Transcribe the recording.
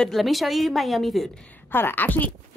Let me show you my yummy food. Hold on, actually,